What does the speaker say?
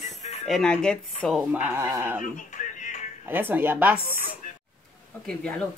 Ɛn a gɛt sɔm yabas. Oke, bia, lɛ wi